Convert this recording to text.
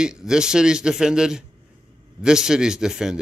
This city's defended. This city's defended.